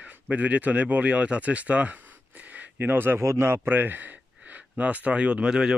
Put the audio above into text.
Medvede to neboli, ale tá cesta je naozaj vhodná pre nástrahy od medveďov.